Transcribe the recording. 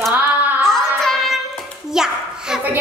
Bye. All done. Yeah. Don't forget.